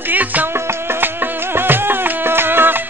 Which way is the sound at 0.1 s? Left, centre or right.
Right.